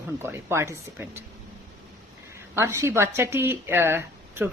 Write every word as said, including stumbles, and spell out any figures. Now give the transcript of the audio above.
করে, পার্টিসিপেন্ট। আর সেই বাচ্চাটি।